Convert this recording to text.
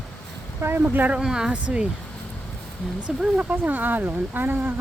Kaya maglaro ang mga aso eh. Yan, sobrang lakas ng alon. Anang.